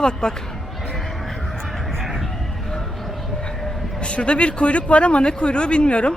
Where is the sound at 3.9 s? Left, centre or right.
Left.